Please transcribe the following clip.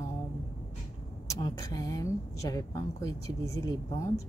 En crème. J'avais pas encore utilisé les bandes.